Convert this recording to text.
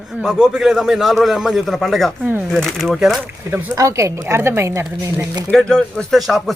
మాకు ఓపిక లేదమ్మా, ఈ 4 రోజులు అమ్మని చెప్తున్నా పండగ. ఇదండి, ఇది ఓకేనా ఐటమ్స్? ఓకే అండి, అర్థమైంది, అర్థమైందండి. ఇంకా ఇట్లా వస్తే షాప్కి.